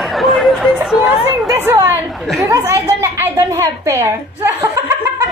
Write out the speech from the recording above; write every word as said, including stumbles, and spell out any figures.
What is this one? Using this one because I don't I don't have pair. So.